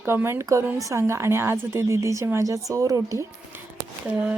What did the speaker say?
Comment करून सांगा. आणि आज होते दीदीची माझ्या चोरोटी. तर.